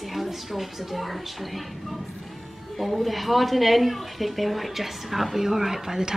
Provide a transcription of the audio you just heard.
See how the strawbs are doing actually. Oh, they're hardening. I think they might just about be all right by the time.